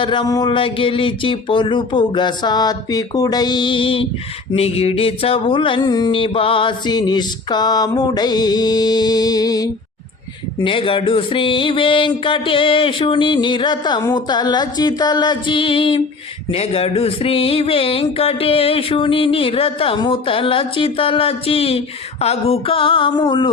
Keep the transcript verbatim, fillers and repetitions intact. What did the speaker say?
రముల గెలిచి పొలుపుగ సాత్వికుడై నిగిడి చవులన్ని బాసి నిష్కాముడై నెగడు శ్రీ వెంకటేశుని నిరతము తలచి తలచి నెగడు శ్రీ వెంకటేశుని నిరతము తలచి తలచి అగుకాములు.